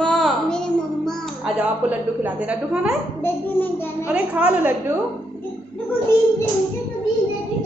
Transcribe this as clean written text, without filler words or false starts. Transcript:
मेरे मम्मा। आ जाओ, आपको लड्डू खिलाते हैं। लड्डू खाना है? लड्डू नहीं खाना। अरे खा लो लड्डू। देखो।